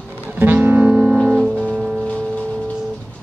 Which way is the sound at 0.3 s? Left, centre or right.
Right.